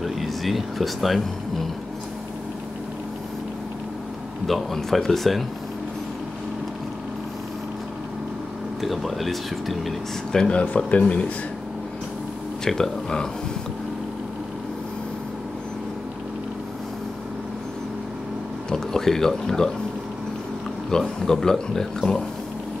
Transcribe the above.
Very easy, first time. Dog on 5%. Take about at least 15 minutes, 10 minutes. Check the. Okay, got blood there. Come out.